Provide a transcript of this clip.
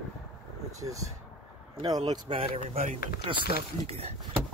Which is, I know it looks bad, everybody, but this stuff you can.